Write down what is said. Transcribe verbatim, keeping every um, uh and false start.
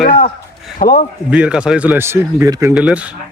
Hello, বিয়ের কাছাকাছি চলে এসেছি, বিয়ের প্যান্ডেলের।